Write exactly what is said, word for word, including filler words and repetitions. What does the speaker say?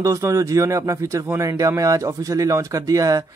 दोस्तों, जो जियो ने अपना फीचर फोन है इंडिया में आज ऑफिशियली लॉन्च कर दिया है।